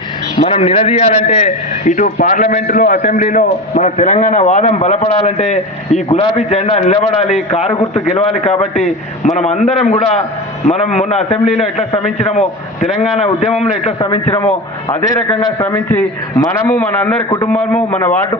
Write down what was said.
మనం నిలదీయాలంటే ఇటు పార్లమెంటులో, అసెంబ్లీలో మన తెలంగాణ వాదం బలపడాలంటే ఈ గులాబీ జెండా నిలబడాలి, కారు గుర్తు గెలవాలి. కాబట్టి మనం అందరం కూడా మనం మొన్న అసెంబ్లీలో ఎట్లా శ్రమించినామో, తెలంగాణ ఉద్యమంలో ఎట్లా శ్రమించినామో అదే రకంగా శ్రమించి మనము, మన అందరి కుటుంబము, మన వార్డు.